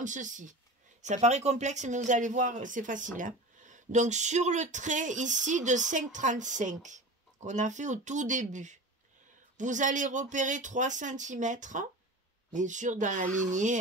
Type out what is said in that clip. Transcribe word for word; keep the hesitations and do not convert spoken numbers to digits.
Ceci. Ça paraît complexe, mais vous allez voir, c'est facile, hein. Donc, sur le trait ici de cinq virgule trente-cinq qu'on a fait au tout début, vous allez repérer trois centimètres, bien sûr dans la lignée.